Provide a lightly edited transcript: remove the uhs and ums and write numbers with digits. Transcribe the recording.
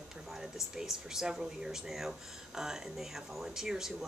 Provided the space for several years now, and they have volunteers who will